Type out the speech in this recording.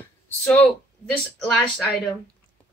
So this last item.